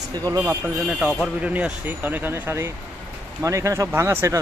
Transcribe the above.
আজকে করলাম আপনাদের জন্য একটা অফার ভিডিও নিয়ে আসছি, কারণ এখানে শাড়ি মানে এখানে সব ভাঙা সেট।